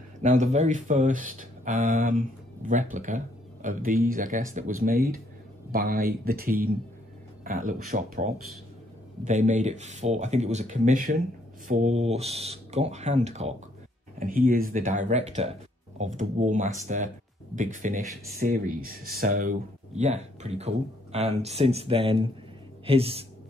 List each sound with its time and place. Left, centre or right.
0.2 s speech: right